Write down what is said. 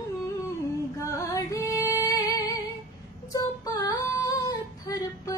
गाड़े जो पत्थर।